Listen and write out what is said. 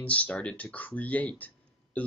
Started to create.